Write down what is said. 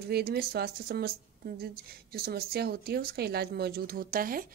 आयुर्वेद में स्वास्थ्य संबंधित जो समस्या होती है उसका इलाज मौजूद होता है।